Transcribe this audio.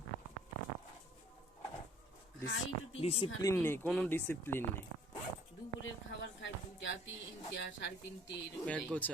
Discipline নেই, কোনো discipline নেই। দুপুরের খাবার খাই 2টা, 3টা, 3:30 এরকম। ব্যাগ গোছা।